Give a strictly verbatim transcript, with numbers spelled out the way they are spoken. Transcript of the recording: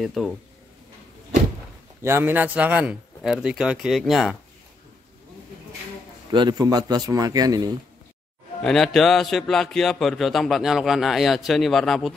Itu. Yang minat silahkan R tiga G X nya dua ribu empat belas pemakaian ini. Nah, ini ada Swift lagi ya, baru datang, platnya lokan A E aja, ini warna putih.